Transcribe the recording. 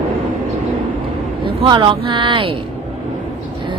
พ่อร้องไห้